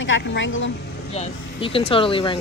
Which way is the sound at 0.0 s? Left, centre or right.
Left.